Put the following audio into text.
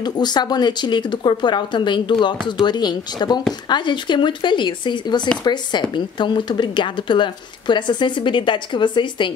O sabonete líquido corporal também do Lotus do Oriente, tá bom? Ah, gente, fiquei muito feliz, vocês percebem. Então, muito obrigada por essa sensibilidade que vocês têm.